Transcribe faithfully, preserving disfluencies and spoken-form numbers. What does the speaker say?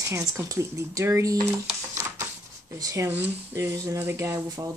Hands completely dirty. There's him. There's another guy with all